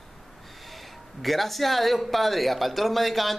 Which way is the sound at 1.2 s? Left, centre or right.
Centre.